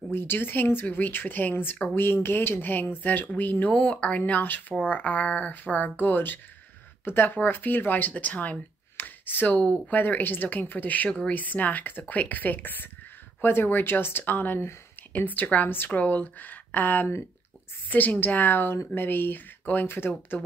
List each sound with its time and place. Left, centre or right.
0.1 s a woman's voice: left
3.7 s speech: centre
4.3 s speech: left
9.6 s a woman's voice: left